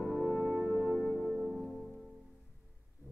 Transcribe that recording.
(no speech)